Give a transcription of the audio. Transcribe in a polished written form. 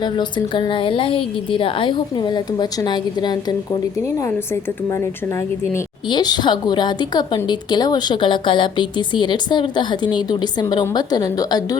Vlogs in Kannada. ಎಲ್ಲ ಹೇಗಿದ್ದೀರಾ? I hope ನೀವೆಲ್ಲ ತುಂಬ ಚೆನ್ನಾಗಿದ್ದೀರಾ ಅಂತ ಅಂದ್ಕೊಂಡಿದ್ದೀನಿ. ನಾನು ಸಹಿತ ತುಂಬಾ ಚೆನ್ನಾಗಿದ್ದೀನಿ. ಯಶ್ ಹಾಗೂ ರಾಧಿಕಾ ಪಂಡಿತ್ ಕೆಲ ವರ್ಷಗಳ ಕಾಲ ಪ್ರೀತಿಸಿ 2015 ಡಿಸೆಂಬರ್ 9ರಂದು ಅದ್ದೂರಿ.